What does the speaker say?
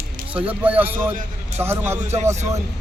সৈয়দ ভাই আসন, শাহরুখ হাফিজ সাহেব আসন।